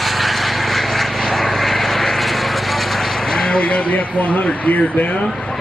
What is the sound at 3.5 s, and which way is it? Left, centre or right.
Speech, left.